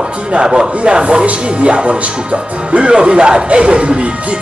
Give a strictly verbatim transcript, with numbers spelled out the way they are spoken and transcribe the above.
Kínában, Iránban és Indiában is kutat. Ő a világ egyedüli.